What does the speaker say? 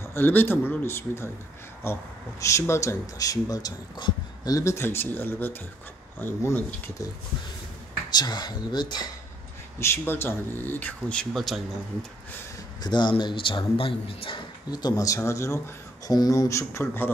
엘리베이터 물론 있습니다. 이게. 신발장입니다. 신발장 있고 엘리베이터 있어요. 엘리베이터 있고, 아니 문은 이렇게 되어 있고. 자, 엘리베이터, 이 신발장을 이렇게 큰 신발장이 나옵니다. 그 다음에 이 작은 방입니다. 이것도 마찬가지로 홍릉 숲을 바라.